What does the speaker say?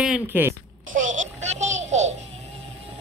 Pancake. Pancake.